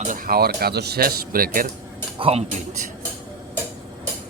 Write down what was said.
আমাদের হাওয়ার কাজও শেষ, ব্রেকের কমপ্লিট।